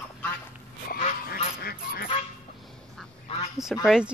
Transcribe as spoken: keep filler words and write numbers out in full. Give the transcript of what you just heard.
I'm surprised.